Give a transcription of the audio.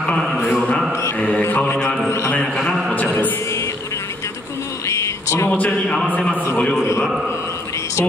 パーニュのような、香りのある華やかなお茶です。このお茶に合わせますお料理は、